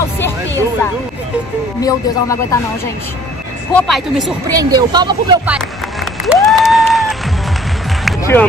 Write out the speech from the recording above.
Certeza. Meu Deus, ela não vai aguentar não, gente. Pô, pai, tu me surpreendeu. Palma pro meu pai. Te amo.